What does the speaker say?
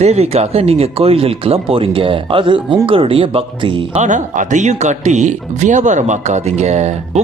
தேவைக்காக நீங்க கோயில்களுக்கெல்லாம் போறீங்க, அது உங்களுடைய பக்தி. ஆனா அதையும் காட்டி வியாபாரமாக்காதீங்க.